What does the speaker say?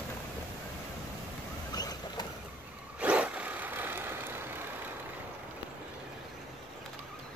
(no speech)